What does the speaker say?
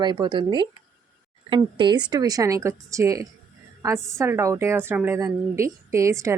అయిపోతుంది. And taste విషయానికి వచ్చే అస్సలు డౌటే అవసరం లేదండి. టేస్ట్.